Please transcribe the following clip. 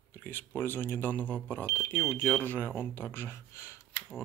При использовании данного аппарата. И удерживая, он также.